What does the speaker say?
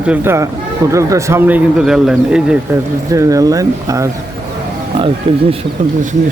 হোটেলটার সামনেই কিন্তু rail line, এই যে একটা রেল লাইন। আর একটা জিনিস আপনাদের সঙ্গে।